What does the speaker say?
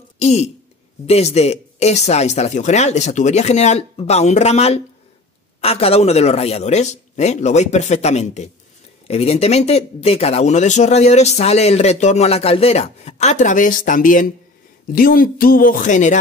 Y desde esa instalación general, de esa tubería general, va un ramal a cada uno de los radiadores, ¿eh? Lo veis perfectamente. Evidentemente, de cada uno de esos radiadores sale el retorno a la caldera, a través también de un tubo general.